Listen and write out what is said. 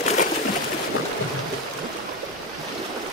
(no speech)